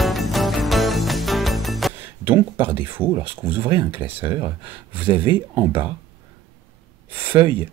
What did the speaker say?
Donc par défaut, lorsque vous ouvrez un classeur, vous avez en bas feuille.